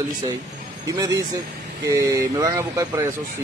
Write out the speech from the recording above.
Licey y me dice que me van a buscar preso si